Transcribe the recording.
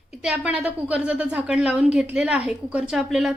इथे आपण आता कुकरचं तर झाकण लावून घेतलेलं आहे. कुकरच्या आपल्याला.